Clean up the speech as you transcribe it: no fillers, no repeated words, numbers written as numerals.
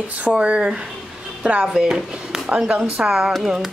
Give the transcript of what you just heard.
It's for travel. Hanggang sa, yun.